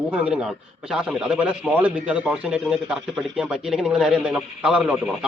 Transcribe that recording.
ഊഹമെങ്കിലും കാണും. പക്ഷേ ആ സമയത്ത് അതേപോലെ സ്മോൾ ബിഗ് അത് കോൺസ്റ്റന്റ് ആയിട്ട് നിങ്ങൾക്ക് കറക്റ്റ് പഠിക്കാൻ പറ്റിയില്ലെങ്കിൽ നിങ്ങൾ നേരെ എന്ത് ചെയ്യണം? കളറിലോട്ട് പോകണം.